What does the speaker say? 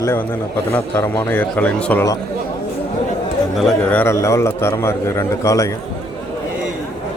வந்து என்ன பார்த்தீங்கன்னா தரமான ஏற்காலைன்னு சொல்லலாம். அந்தளவுக்கு வேறு லெவலில் தரமாக இருக்குது ரெண்டு காளைங்க.